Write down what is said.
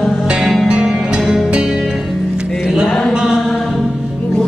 El alma.